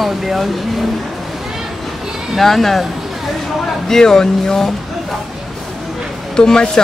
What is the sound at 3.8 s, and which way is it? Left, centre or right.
Speech, centre.